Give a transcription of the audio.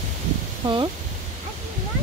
Huh?